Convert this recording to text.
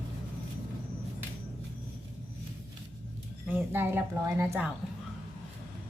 นี่ได้เรียบร้อยนะเจ้า